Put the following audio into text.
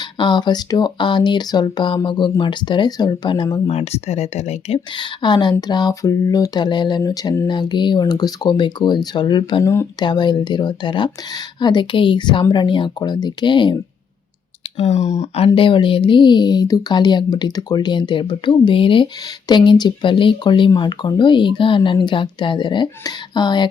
First ಆ ನೀರು ಸ್ವಲ್ಪ ಮಗುಗೆ ಮಾಡಿಸ್ತಾರೆ, ಸ್ವಲ್ಪ ನಮಗೆ ಮಾಡಿಸ್ತಾರೆ ತಲೆಗೆ. ಆ ನಂತರ ಫುಲ್ಲು ತಲೆ ಎಲ್ಲನೂ ಚೆನ್ನಾಗಿ ಒಣಗಿಸ್ಕೋಬೇಕು, ಒಂದು ಸ್ವಲ್ಪನೂ ತ್ಯಾವ ಇಲ್ದಿರೋ ಥರ. ಅದಕ್ಕೆ ಈಗ ಸಾಂಬ್ರಾಣಿ ಹಾಕ್ಕೊಳ್ಳೋದಕ್ಕೆ ಅಂಡೆ ಒಲೆಯಲ್ಲಿ ಇದು ಖಾಲಿ ಆಗಿಬಿಟ್ಟಿತ್ತು ಕೊಳ್ಳಿ ಅಂತ ಹೇಳ್ಬಿಟ್ಟು ಬೇರೆ ತೆಂಗಿನ ಚಿಪ್ಪಲ್ಲಿ ಕೊಳ್ಳಿ ಮಾಡಿಕೊಂಡು ಈಗ ನನಗೆ ಹಾಕ್ತಾಯಿದ್ದಾರೆ.